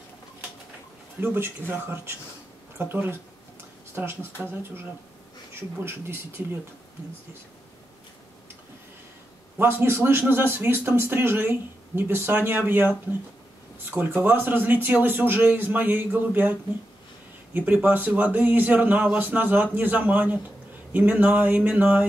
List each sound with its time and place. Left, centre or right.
1.2 s a man's voice: right
9.6 s a man's voice: right
17.8 s a man's voice: right